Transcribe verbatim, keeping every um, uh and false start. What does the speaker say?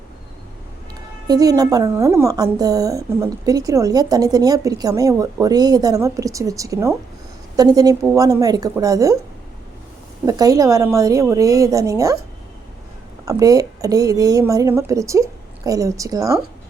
இது என்ன பண்ணணும்னா, நம்ம அந்த நம்ம வந்து பிரிக்கிறோம் இல்லையா, தனித்தனியாக பிரிக்காமல் ஒரே இதாக நம்ம பிரித்து வச்சுக்கணும். தனித்தனி பூவாக நம்ம எடுக்கக்கூடாது. இந்த கையில் வர மாதிரியே ஒரே இதாக நீங்கள் அப்படியே அப்படியே இதே மாதிரி நம்ம பிரித்து கையில் வச்சுக்கலாம்.